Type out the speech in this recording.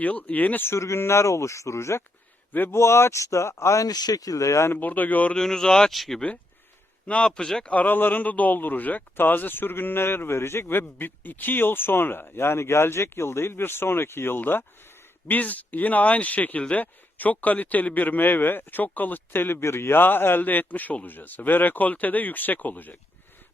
Yıl yeni sürgünler oluşturacak ve bu ağaç da aynı şekilde, yani burada gördüğünüz ağaç gibi ne yapacak? Aralarını dolduracak, taze sürgünler verecek ve 2 yıl sonra, yani gelecek yıl değil bir sonraki yılda biz yine aynı şekilde çok kaliteli bir meyve, çok kaliteli bir yağ elde etmiş olacağız ve rekolte de yüksek olacak.